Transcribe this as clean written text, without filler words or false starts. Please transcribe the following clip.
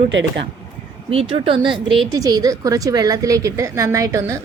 എടുക്കാം. ബീറ്റ്റൂട്ട് ഒന്ന് ഗ്രേറ്റ് ചെയ്ത് കുറച്ച് വെള്ളത്തിലേക്കിട്ട് നന്നായിട്ടൊന്ന്